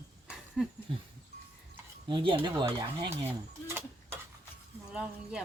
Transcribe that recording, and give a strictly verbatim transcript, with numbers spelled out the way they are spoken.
น้องเยี่ยมได้ผัวอยากแห้งแห้ง หนูลองเยี่ยม